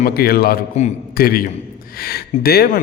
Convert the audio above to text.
நமக்கு எல்லாருக்கும் தெரியும். தேவன்.